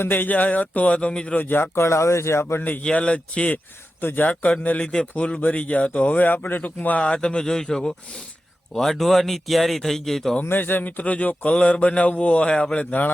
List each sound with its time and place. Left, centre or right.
0.1 s speech: left
1.4 s speech: left
1.7 s speech: left
2.6 s speech: left
2.9 s speech: left
4.0 s speech: left
4.3 s speech: left
4.8 s speech: centre; by 7.0 s left
7.0 s speech: centre
10.4 s speech: left; by 12.9 s centre